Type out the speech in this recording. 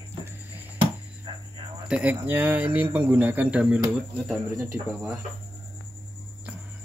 TX nya ini menggunakan dummy load, dummy loadnya di bawah.